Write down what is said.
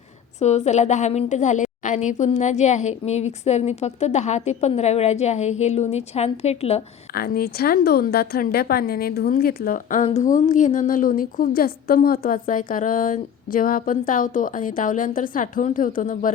So चला 10 मिनटं झाले आणि पुन्हा जे आहे मी मिक्सरने फक्त 10 ते 15 वेळा जे आहे हे लोणी छान फेटलं आणि छान दोनदा थंड्या पाण्याने धुवून घेतलं. धुवून घेणं ना लोणी खूप जास्त महत्त्वाचं आहे, कारण जेव्हा आपण तावतो आणि तावल्यानंतर साठवून ठेवतो ना.